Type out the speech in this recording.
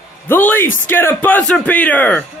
The Leafs get a buzzer beater!